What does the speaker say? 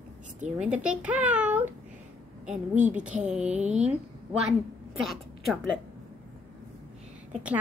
Still in the big cloud. And we became one fat droplet. The cloud.